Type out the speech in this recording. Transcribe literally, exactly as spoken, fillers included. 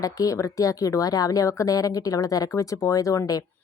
മടക്കി വൃത്തിയാക്കി ഇടുക. രാവിലെ അവൾക്ക് നേരം കിട്ടിയില്ല, അവൾ തിരക്ക് വെച്ച് പോയതുകൊണ്ടേ.